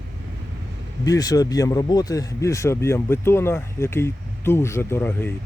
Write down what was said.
Більше об'єм роботи, більше об'єм бетона, який дуже дорогий.